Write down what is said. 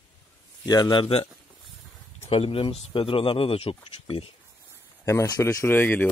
Yerlerde kalibremiz Pedro'larda da çok küçük değil. Hemen şöyle şuraya geliyorum.